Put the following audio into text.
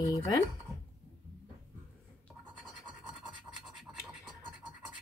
Even.